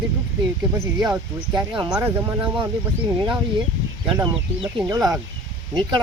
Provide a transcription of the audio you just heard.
તૂટતી કે પછી જે આવતું હોય ત્યારે અમારા જમાનામાં અમે પછી વીણાવીએ જાડા મોટી, બાકી ઓલા નીકળ.